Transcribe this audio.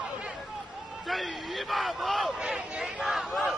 正义保护。